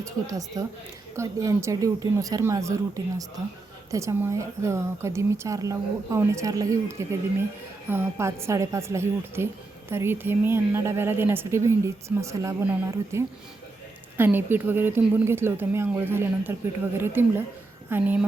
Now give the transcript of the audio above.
होत असतं. कधी यांच्या ड्युटीनुसार माझं रुटीन असतं. त्याच्यामुळे कधी मी 4ला, 3:45लाही उठते, कधी मी 5, 5:30लाही उठते. तर इथे मी यांना डब्याला देण्यासाठी भेंडीच मसाला बनवणार होते आणि पीठ वगैरे तिंबून घेतलं होतं मी. आंघोळ झाल्यानंतर पीठ वगैरे तिंबलं आणि मग.